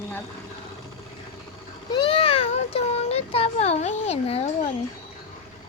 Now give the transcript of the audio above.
ครับ เนี่ยมันจะมองด้วยตาเปล่าไม่เห็นนะทุกคน